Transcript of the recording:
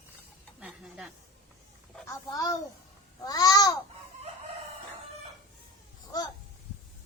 Nah, ada. Wow. Wow.